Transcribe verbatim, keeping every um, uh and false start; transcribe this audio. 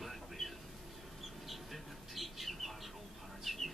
Blackbeard. Did not teach the pirate all pirates fear.